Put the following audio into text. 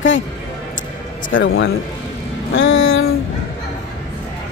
Okay. Let's go to one.